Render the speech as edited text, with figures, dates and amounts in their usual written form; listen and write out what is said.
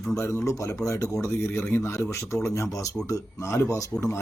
ഉണ്ടായിരുന്നുള്ളൂ. പലപ്പോഴായിട്ട് കോടതി കയറി ഇറങ്ങി 4 വർഷത്തോളം ഞാൻ 4 പാസ്പോർട്ട്.